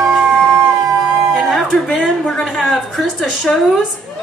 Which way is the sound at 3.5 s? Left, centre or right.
Left.